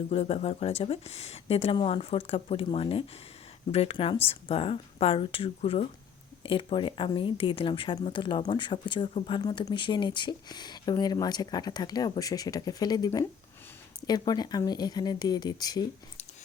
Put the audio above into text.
গুঁড়ো ব্যবহার করা যাবে। দিয়ে দিলাম 1/4 কাপ পরিমাণে ব্রেড ক্রামস বা পাউরুটির গুঁড়ো। এরপরে আমি দিয়ে দিলাম স্বাদ মতো লবণ। সব কিছুকে খুব ভালো মতো মিশিয়ে নিচ্ছি এবং এর মাঝে কাটা থাকলে অবশ্যই সেটাকে ফেলে দিবেন। এরপরে আমি এখানে দিয়ে দিচ্ছি।